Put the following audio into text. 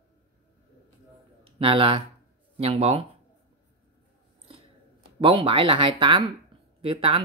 Này là nhân 4. 4 7 là 28, viết 8.